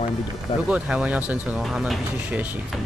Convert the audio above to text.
如果台湾要生存的话，他们必须学习怎么。